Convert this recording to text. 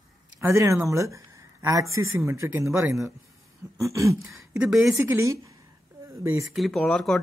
അതിനാണ് നമ്മൾ ആക്സിസിമെട്രിക് എന്ന് പറയുന്നത്. ഇത് ബേസിക്കലി പോളാർ.